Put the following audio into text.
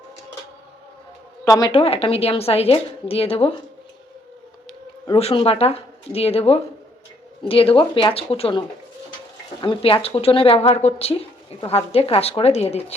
Tomato একটা medium সাইজের দিয়ে দেবো, রসুন বাটা দিয়ে দেবো, দিয়ে দেবো পেঁয়াজ কুচোনো। আমি পেঁয়াজ কুচোনো ব্যবহার করছি, একটু হাত দিয়ে ক্রাশ করে দিয়ে দিচ্ছি।